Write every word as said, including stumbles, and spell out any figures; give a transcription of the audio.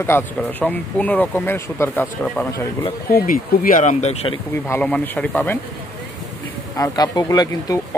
কাজ করা, সম্পূর্ণ রকমের সুতার কাজ করা পাবেন শাড়িগুলো। খুবই খুবই আরামদায়ক শাড়ি, খুবই ভালো মানের শাড়ি পাবেন। আর কাপড়গুলো কিন্তু।